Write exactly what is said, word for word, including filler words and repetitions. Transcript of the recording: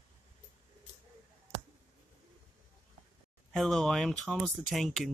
Hello, I am Thomas the Tank Engine.